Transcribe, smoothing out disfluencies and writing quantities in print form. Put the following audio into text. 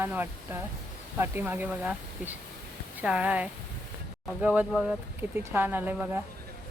छान वाटतं. पाठीमागे बघा, ही शाळा आहे. गवत बघत किती छान आलंय बघा.